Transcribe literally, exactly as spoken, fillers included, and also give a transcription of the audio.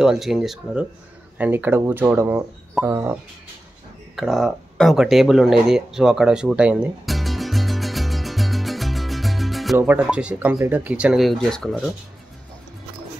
వాళ్ళు చేంజ్ చేసుకున్నారు. అండ్ ఇక్కడ కూర్చోవడము, ఇక్కడ ఒక టేబుల్ ఉండేది, సో అక్కడ షూట్ అయింది. లోపల వచ్చేసి కంప్లీట్గా కిచెన్గా యూజ్ చేసుకున్నారు.